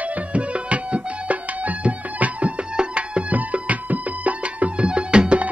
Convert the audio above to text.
(no speech)